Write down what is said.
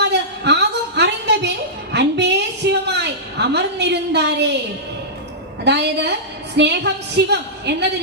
ആകും അറിந்தപിൻ അൻപേ ശിവമായി അമർന്നിരുന്നാരേ. അതായത് സ്നേഹം ശിവം.